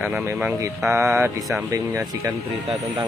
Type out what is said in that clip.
Karena memang kita di samping menyajikan berita tentang